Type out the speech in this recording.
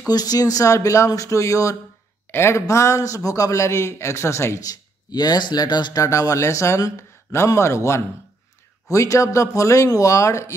Questions are belongs to your advanced vocabulary exercise. Yes, let us start our lesson number 1. Which of the following word